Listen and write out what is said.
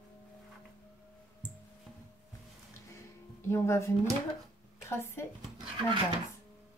Et on va venir tracer la base.